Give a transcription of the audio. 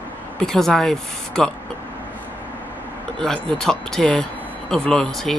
Because I've got like the top tier of loyalty.